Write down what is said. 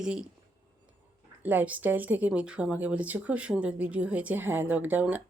Lifestyle থেকে মিঠু আমাকে বলেছে খুব সুন্দর ভিডিও হয়েছে। হ্যাঁ, লকডাউন।